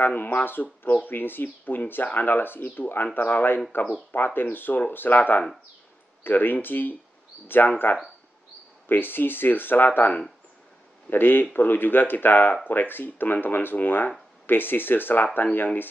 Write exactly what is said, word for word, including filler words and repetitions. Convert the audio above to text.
Masuk Provinsi Puncak Andalas itu antara lain Kabupaten Solok Selatan, Kerinci, Jangkat, Pesisir Selatan. Jadi perlu juga kita koreksi teman-teman semua, Pesisir Selatan yang di